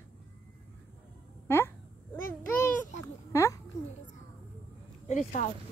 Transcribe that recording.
হ্যাঁ হ্যাঁ।